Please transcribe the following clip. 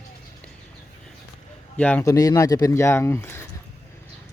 ยางตัวนี้น่าจะเป็นยาง